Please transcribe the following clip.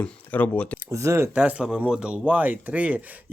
Роботи з Теслами Model Y, 3.